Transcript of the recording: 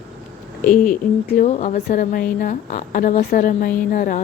ఈ ఇంట్లో అవసరమైన అనవసరమైన.